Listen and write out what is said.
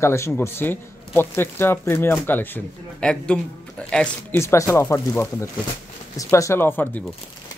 Collection করছি, প্রত্যেকটা premium collection, একদম স্পেশাল অফার দিব আপনাদেরকে, স্পেশাল অফার দিব।